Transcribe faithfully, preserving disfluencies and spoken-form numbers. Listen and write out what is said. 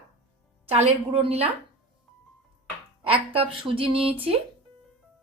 চালের গুঁড়ো নিলাম, এক কাপ সুজি নিয়েছি।